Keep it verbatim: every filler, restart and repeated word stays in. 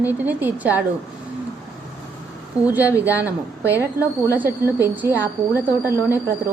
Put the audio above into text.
తీర్చాడు. పూజా విధానము: పెరట్లో పూల చెట్లను పెంచి ఆ పూల తోటలోనే ప్రతిరోజు.